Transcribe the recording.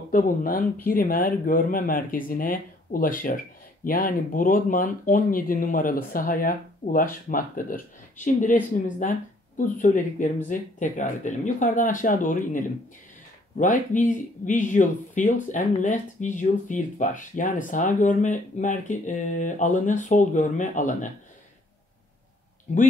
Bulunan primer görme merkezine ulaşır. Yani Brodmann 17 numaralı sahaya ulaşmaktadır. Şimdi resmimizden bu söylediklerimizi tekrar edelim. Yukarıdan aşağı doğru inelim. Right visual field and left visual field var. Yani sağ görme alanı, sol görme alanı. Bu